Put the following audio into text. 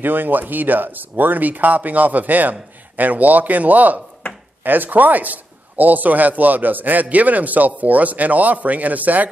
Doing what he does. We're going to be copying off of him and walk in love as Christ also hath loved us and hath given himself for us an offering and a sacrifice.